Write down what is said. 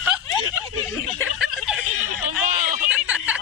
Ang baho!